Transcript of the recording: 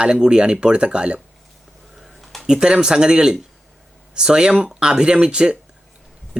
കാലം കൂടിയാണ് ഇപ്പോഴത്തെ കാലം. ഇത്തരം സംഗതികളിൽ സ്വയം അഭിരമിച്ച്.